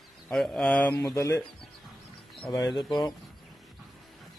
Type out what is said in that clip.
മുതൽ, അതായത് ഇപ്പോൾ